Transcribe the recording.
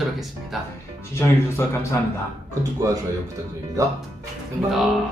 찾아뵙겠습니다. 시청해주셔서 감사합니다. 구독과 좋아요 부탁드립니다. 감사합니다.